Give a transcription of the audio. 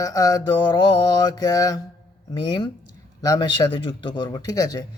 আদরাকা, মিম লামের সাথে যুক্ত করব, ঠিক আছে।